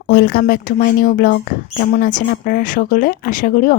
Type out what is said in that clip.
Welcome back to my new blog. কেমন আছেন আপনারা সকলে? আশা করি।